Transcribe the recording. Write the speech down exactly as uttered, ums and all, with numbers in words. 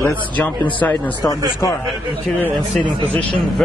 Let's jump inside and start this car. Interior and seating position.